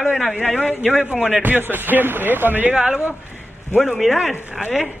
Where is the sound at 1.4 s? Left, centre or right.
Right.